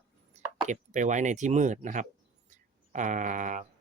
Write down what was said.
เก็บไปไว้ในที่มืดนะครับ